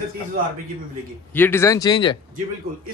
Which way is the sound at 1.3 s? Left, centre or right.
Centre.